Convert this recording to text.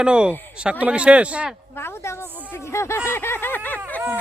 কেন শাক তোলা কি শেষ? বাবু দেখো।